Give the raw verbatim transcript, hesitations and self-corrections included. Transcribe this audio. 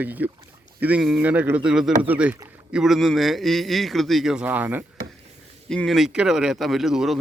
ഇതിങ്ങനെ കിളുത്ത് കിളുത്ത് കിളുത്തതേ ഇവിടുന്ന് നേ- ഈ ഈ കിളുത്തിരിക്കുന്ന സാധനം ഇങ്ങനെ ഇക്കരെ വരെ എത്താൻ വലിയ ദൂരം.